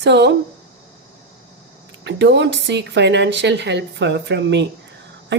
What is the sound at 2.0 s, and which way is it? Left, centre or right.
Speech, right.